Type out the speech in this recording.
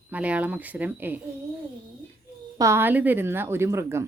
മലയാളം അക്ഷരം എ. പാല് തരുന്ന ഒരു മൃഗം.